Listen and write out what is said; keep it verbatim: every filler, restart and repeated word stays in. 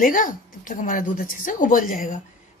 लेगा तब तक हमारा दूध अच्छे से उबल जाएगा।